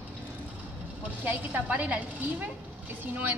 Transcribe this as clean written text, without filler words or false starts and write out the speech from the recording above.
Porque hay que tapar el aljibe, que si no.